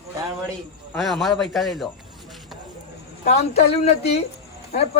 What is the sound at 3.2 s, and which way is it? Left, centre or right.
Speech, centre.